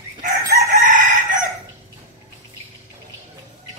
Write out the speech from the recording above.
(no speech)